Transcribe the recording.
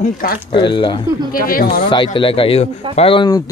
Un cactus. Un aceite le ha caído. Vaya con